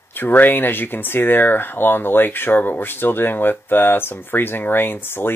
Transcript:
To rain, as you can see there along the lakeshore, but we're still dealing with some freezing rain, sleet.